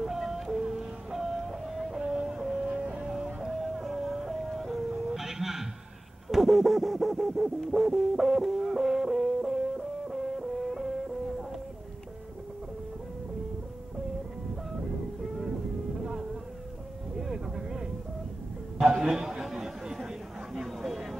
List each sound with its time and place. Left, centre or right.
0.0 s music: centre
3.5 s music: centre
6.2 s a sound: centre
7.6 s music: centre
17.2 s vehicle: centre
19.0 s chatter: centre
20.5 s a sound: centre